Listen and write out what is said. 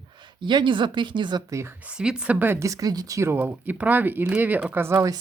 Я ні за тих, ні за тих. Світ себе дискредитував. І праві, і ліві оказались.